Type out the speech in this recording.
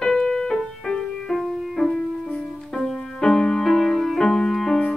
(no speech)